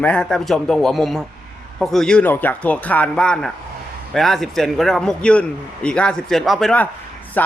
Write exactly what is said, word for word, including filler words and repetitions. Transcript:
ไหมฮะท่านผู้ชมตรงหัวมุมฮะก็คือยื่นออกจากตัวคานบ้านอะ ไป ห้าสิบ เซนก็เรียกว่ามุกยื่นอีก ห้าสิบ เซนเอาเป็นว่า